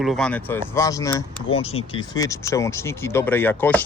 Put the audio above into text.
Co jest ważne, włącznik kill switch, przełączniki dobrej jakości.